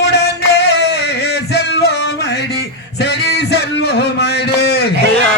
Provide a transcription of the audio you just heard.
உடனே செல்வோமடி, சரி செல்வோமடி.